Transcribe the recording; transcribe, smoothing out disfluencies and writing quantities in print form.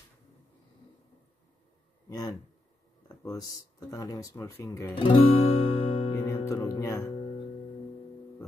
Yan. Tapos, tatanggalin yung small finger. Yan yung tunog niya.